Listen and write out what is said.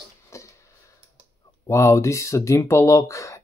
Wow, this is a dimple lock.